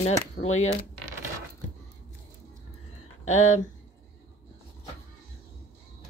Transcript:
Up for Leah.